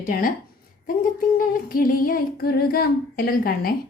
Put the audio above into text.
ആണ്. തങ്കത്തിങ്കൾ കിളിയായി കുറുകാം. എല്ലാവരും കാണണേ.